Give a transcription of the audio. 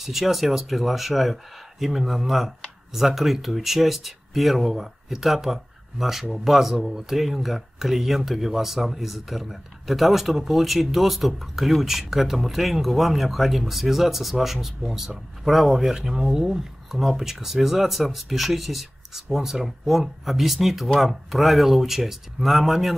Сейчас я вас приглашаю именно на закрытую часть первого этапа нашего базового тренинга клиента Vivasan из Ethernet. Для того, чтобы получить доступ, ключ к этому тренингу, вам необходимо связаться с вашим спонсором. В правом верхнем углу кнопочка «Связаться», спешитесь с спонсором, он объяснит вам правила участия. На момент